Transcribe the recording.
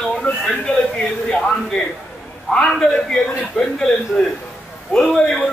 ஒன்று பெண்களுக்கு எதிரி ஆண்கள், ஆண்களுக்கு எதிரி பெண்கள் என்று ஒருவரை.